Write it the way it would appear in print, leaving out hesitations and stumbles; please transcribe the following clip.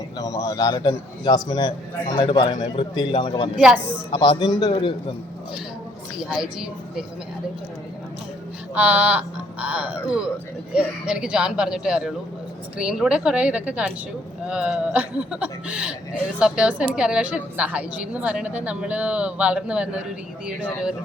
ലാലേട്ടൻ ജാസ്മിനെ നന്നായിട്ട് പറയുന്നത് വൃത്തിയില്ല എന്നൊക്കെ പറഞ്ഞു. യെസ്. അപ്പൊ അതിന്റെ ഒരു ഇതെന്താ? സി, ഹൈജീൻ, ദൈവമേ, ആരെയൊക്കെ വിളിക്കണം. എനിക്ക് ജാൻ പറഞ്ഞിട്ടേ അറിയുള്ളൂ. സ്ക്രീനിലൂടെ കുറേ ഇതൊക്കെ കാണിച്ചു. സത്യാവസ്ഥ എനിക്കറിയില്ല. പക്ഷെ ഹൈജീൻ എന്ന് പറയുന്നത് നമ്മൾ വളർന്നു വരുന്ന ഒരു രീതിയുടെ ഒരു